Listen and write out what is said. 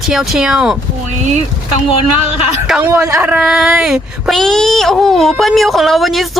เชียวเชียว โอ้ยกังวลมากค่ะ กังวลอะไรนี่โอ้โหเพื่อนมิวของเราวันนี้